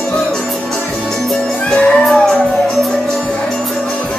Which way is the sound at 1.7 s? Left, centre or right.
Centre.